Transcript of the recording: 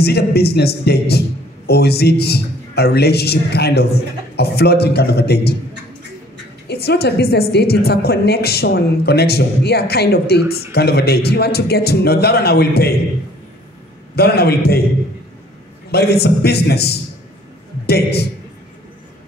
Is it a business date or is it a relationship kind of, a flirting kind of a date? It's not a business date, it's a connection. Connection. Yeah, kind of date. Kind of a date. You want to get to know. No, that one I will pay. That one I will pay. But if it's a business date,